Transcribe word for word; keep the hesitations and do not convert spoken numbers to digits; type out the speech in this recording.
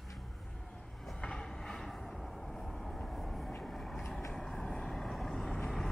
(no speech)